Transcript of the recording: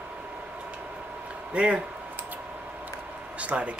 Then slide the